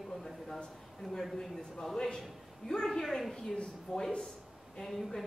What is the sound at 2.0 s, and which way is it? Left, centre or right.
A woman's voice, centre.